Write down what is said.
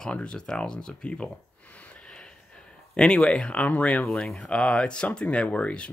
Hundreds of thousands of people. Anyway, I'm rambling. It's something that worries